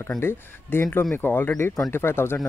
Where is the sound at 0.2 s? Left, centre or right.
Left.